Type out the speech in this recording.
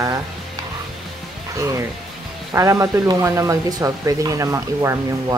Air. Para matulungan na mag-dissolve, pwede nyo namang i-warm yung water.